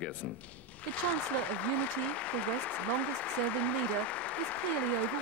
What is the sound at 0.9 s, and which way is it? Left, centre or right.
Speech, left.